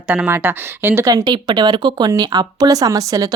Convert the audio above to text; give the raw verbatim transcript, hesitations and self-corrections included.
అనమాట. ఎందుకంటే ఇప్పటి వరకు కొన్ని అప్పుల సమస్యలతో.